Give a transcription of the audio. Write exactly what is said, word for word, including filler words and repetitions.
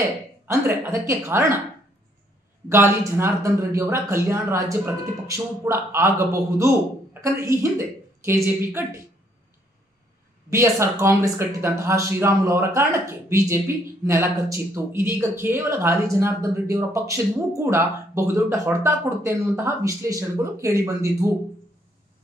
ಅಂದ್ರೆ ಅದಕ್ಕೆ ಕಾರಣ ಗಾಲಿ ಜನಾರ್ದನ್ ರೆಡ್ಡಿ ಅವರ ಕಲ್ಯಾಣ ರಾಜ್ಯ ಪ್ರಗತಿ ಪಕ್ಷವೂ ಕೂಡ ಆಗಬಹುದು. ಯಾಕಂದ್ರೆ ಈ ಹಿಂದೆ ಕೆಜೆಪಿ ಕಟ್ಟಿ B S R Congress ಕಟ್ಟಿದಂತಹ Sriramulu ಅವರ ಕಾರಣಕ್ಕೆ ಬಿಜೆಪಿ ನೆಲ ಕಚ್ಚಿತ್ತು. ಇದೀಗ ಕೇವಲ ಗಾಲಿ ಜನಾರ್ದನ್ ರೆಡ್ಡಿ ಅವರ ಪಕ್ಷವೂ ಕೂಡ ಬಹುದೊಡ್ಡ ಹೊಡೆತ ಕೊಡುತ್ತೆ ಅನ್ನುವಂತಹ ವಿಶ್ಲೇಷಣೆಗಳು ಕೇಳಿ ಬಂದಿದ್ವು.